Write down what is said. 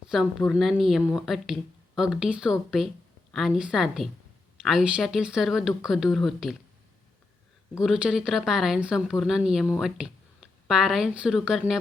संपूर्ण नियम व अटी अगदी सोपे आणि साधे. आयुष्यातील सर्व दुःख दूर होतील. गुरुचरित्र पारायण संपूर्ण नियम व अटी. पारायण सुरू करण्या.